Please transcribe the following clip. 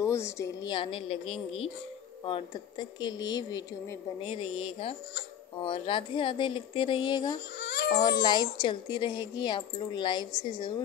रोज़ daily आने लगेंगी। और तब तक के लिए वीडियो में बने रहिएगा और राधे राधे लिखते रहिएगा और लाइव चलती रहेगी। आप लोग लाइव से ज़रूर।